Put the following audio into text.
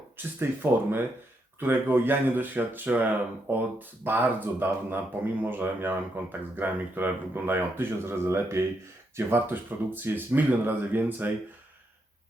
Czystej formy, którego ja nie doświadczyłem od bardzo dawna, pomimo że miałem kontakt z grami, które wyglądają 1000 razy lepiej, gdzie wartość produkcji jest milion razy więcej.